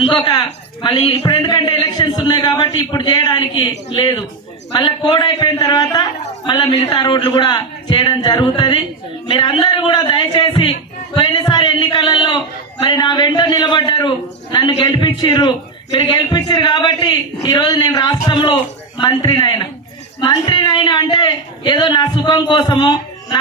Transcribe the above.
ఇంకొక మళ్ళీ ఇప్పుడు ఎందుకంటే ఎలక్షన్స్ ఉన్నాయి కాబట్టి ఇప్పుడు చేయడానికి లేదు. మళ్ళీ కోడ్ అయిపోయిన తర్వాత మళ్ళీ మిగతా రోడ్లు కూడా చేయడం జరుగుతుంది. మీరందరూ కూడా దయచేసి పోయినసారి ఎన్నికలలో మరి నా వెంట నిలబడ్డారు, నన్ను గెలిపించిర్రు. మీరు గెలిపించారు కాబట్టి ఈరోజు నేను రాష్ట్రంలో మంత్రినైనా అంటే ఏదో నా సుఖం కోసమో.